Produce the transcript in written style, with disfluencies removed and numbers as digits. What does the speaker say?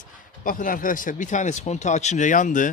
Bakın arkadaşlar, bir tanesi kontağı açınca yandı.